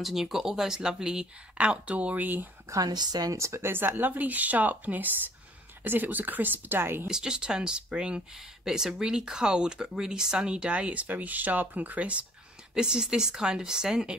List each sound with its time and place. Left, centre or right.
0.0 s speech: centre; by 2.2 s right
3.3 s speech: right
3.7 s a woman's voice: right
7.1 s speech: centre
12.7 s speech: centre